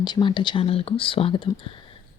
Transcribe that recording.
మంచి మాట ఛానల్కు స్వాగతం.